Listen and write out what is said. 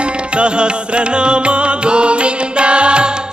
Sahasranama Govinda.